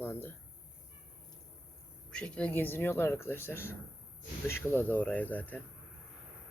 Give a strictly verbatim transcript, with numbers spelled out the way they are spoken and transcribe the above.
Bu şekilde geziniyorlar arkadaşlar. Dışkıladı oraya zaten.